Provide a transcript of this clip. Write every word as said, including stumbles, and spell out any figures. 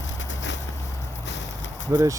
До речі,